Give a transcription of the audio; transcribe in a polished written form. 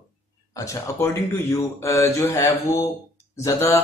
अच्छा, according to you जो है वो ज़्यादा।